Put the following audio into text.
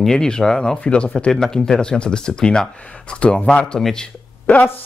Że no, filozofia to jednak interesująca dyscyplina, z którą warto mieć raz.